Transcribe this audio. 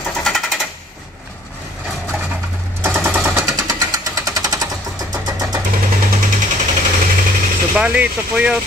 So bali, ito po yung